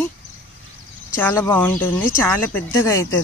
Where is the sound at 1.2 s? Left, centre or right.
Centre.